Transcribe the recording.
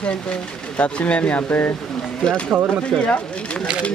Taapsee ma'am यहाँ पे। Class cover मत कर।